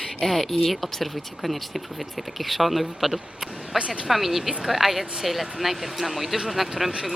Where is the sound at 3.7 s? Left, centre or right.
Right.